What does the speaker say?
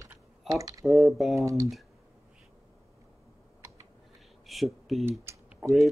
Upper bound should be greater.